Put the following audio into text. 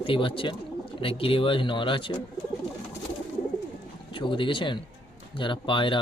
দেখতেই পাচ্ছেন এটা গিরিবাজ নর আছে, চোখ দেখেছেন? যারা পায়রা।